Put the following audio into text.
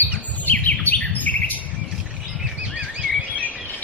(no speech)